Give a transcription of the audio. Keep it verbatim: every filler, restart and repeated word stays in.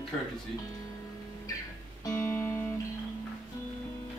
Courtesy.